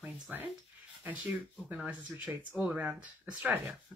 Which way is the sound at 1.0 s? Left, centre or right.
Right.